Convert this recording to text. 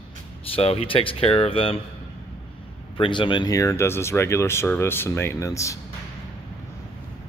So he takes care of them, brings them in here and does his regular service and maintenance.